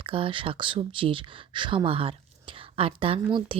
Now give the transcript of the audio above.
শাকসবজির সমাহার। আর তার মধ্যে।